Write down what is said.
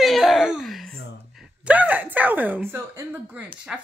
Here. No. Tell him. So in The Grinch, I